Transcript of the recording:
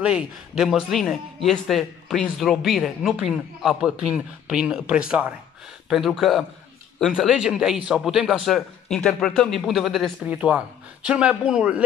Ulei de măsline este prin zdrobire, nu prin apă, prin presare. Pentru că înțelegem de aici sau putem ca să interpretăm din punct de vedere spiritual. Cel mai bun ulei